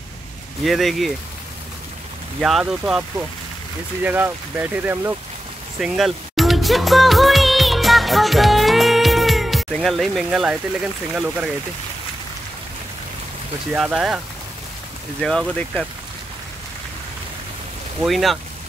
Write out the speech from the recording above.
ये देखिए, याद हो तो आपको, इसी जगह बैठे थे हम लोग सिंगल। मुझको हुई ना खबर। सिंगल नहीं मिंगल आए थे, लेकिन सिंगल होकर गए थे। कुछ याद आया इस जगह को देखकर? कोई ना।